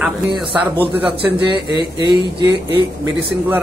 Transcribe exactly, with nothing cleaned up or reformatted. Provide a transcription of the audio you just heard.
আপনি স্যার বলতে চাচ্ছেন যে এই যে এই মেডিসিনগুলোর।